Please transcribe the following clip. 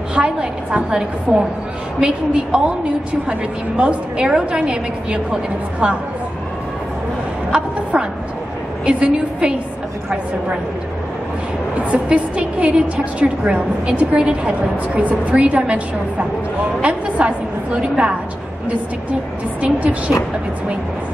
Highlight its athletic form, making the all-new 200 the most aerodynamic vehicle in its class. Up at the front is the new face of the Chrysler brand. Its sophisticated textured grille with integrated headlights creates a three-dimensional effect, emphasizing the floating badge and distinctive shape of its wings.